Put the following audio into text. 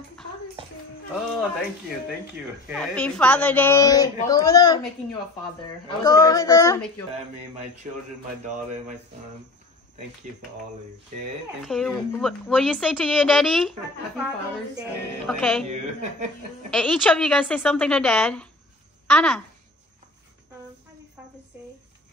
Oh, thank you, thank you. Okay, thank you. Happy Father Day. Go over there. For making you a father. I was the Go over there. first person to make you a Family, my children, my daughter, my son. Thank you for all of you. Okay, thank Okay, you. What do you say to your daddy? Happy Father's Day. Okay. Thank you. Each of you guys say something to Dad. Anna. Happy Father's Day.